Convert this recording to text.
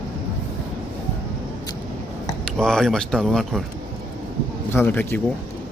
와, 이거 맛있다. 노알콜. 우산을 벗기고.